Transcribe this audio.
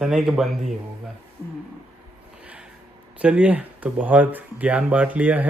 नहीं कि बंद ही होगा। चलिए, तो बहुत ज्ञान बांट लिया है।